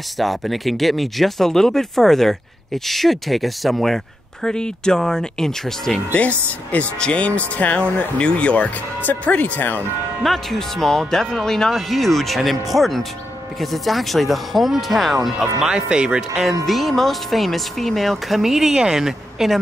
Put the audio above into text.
Stop, and it can get me just a little bit further. It should take us somewhere pretty darn interesting. This is Jamestown, New York. It's a pretty town. Not too small, definitely not huge, and important because it's actually the hometown of my favorite and the most famous female comedian in